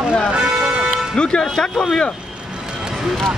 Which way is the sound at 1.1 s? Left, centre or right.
Left.